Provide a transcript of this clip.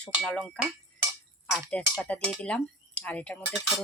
শুকনো লঙ্কা আর তেজপাতা দিয়ে দিলাম। আর এটার মধ্যে ফোড়ন।